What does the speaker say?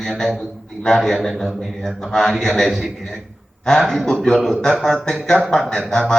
လည်းသီလတွေကလည်းလုံနေတယ်သမာဓိကလည်းရှိနေတယ်ဒါလေးကိုပြောလို့သမ္မာသင်္ကပ္ပနဲ့သမ္မာ